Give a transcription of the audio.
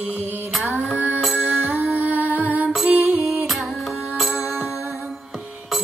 Ram, हे Ram.